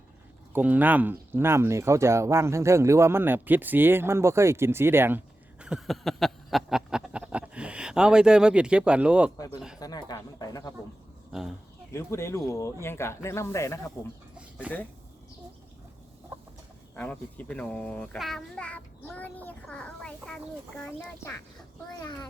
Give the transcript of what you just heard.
กรงน้ำน้ำนี่เขาจะว่างทั้งเทิงหรือว่ามันเนี่ยผิดสีมันบ่เคยกินสีแดง เอาใบเตยมาปิดคลิปก่อนลูก ไปเบิ่งพัฒนาการมันไปนะครับผม อ่า หรือผู้ใดรู้อิหยังกะแนะนำได้นะครับผมไปเด้อมาปิดคลิปไปโนกะ สำหรับมื้อนี้ขอเอาไว้ซ้ำนี้ก่อนเด้อจ้ะมื้อหน้า